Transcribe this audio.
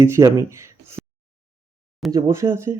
আমি নিচে বসে আছে।